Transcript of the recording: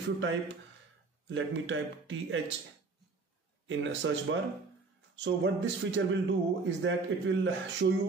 If you type, let me type TH in a search bar. So what this feature will do is that it will show you